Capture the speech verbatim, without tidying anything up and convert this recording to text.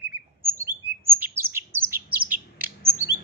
(no speech)